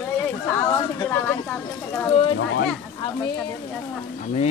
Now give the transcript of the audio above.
Ya, insya Allah sing dilancarkeun segala rupanya. Amin. Amin.